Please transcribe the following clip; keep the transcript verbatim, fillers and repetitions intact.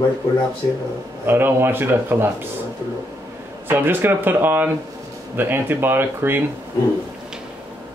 Might collapse it. Uh, I don't want you to collapse. I want to look. So I'm just gonna put on the antibiotic cream. Mm.